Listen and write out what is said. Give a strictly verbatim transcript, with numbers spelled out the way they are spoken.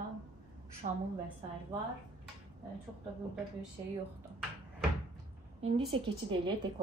Şamım və sair var. Yəni, çox da burada bir şey yoxdur. İndi isə keçid eləyək dekor.